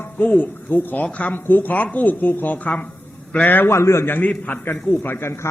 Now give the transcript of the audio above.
กู้ครูขอค้ำครูขอกู้ครูขอค้ำแปลว่าเรื่องอย่างนี้ผัดกันกู้ผัดกันค้ำ